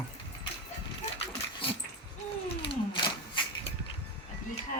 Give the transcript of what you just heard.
สวัสดีค่ะ